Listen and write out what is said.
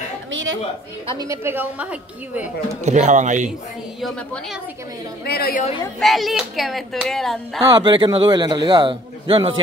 Mire, a mí me pegaban más aquí, ve. ¿Te pegaban ahí? Sí, yo me ponía así que me dieron. Pero yo bien feliz que me estuvieran dando. No, pero es que no duele en realidad. Yo no.